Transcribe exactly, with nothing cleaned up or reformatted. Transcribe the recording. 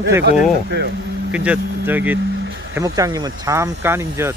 상태고 그 이제 저기 대목장님은 잠깐 이제.